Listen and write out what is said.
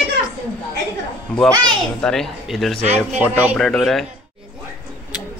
बुआ बता रहे, इधर से फोटो ऑपरेट हो रहा है।